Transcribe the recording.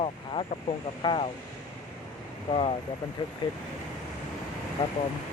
อกหากับพงกับข้าว ก็จะบันทึกคลิป ครับผม